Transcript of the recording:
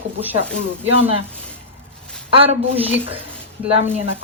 Kubusia ulubione. Arbuzik dla mnie na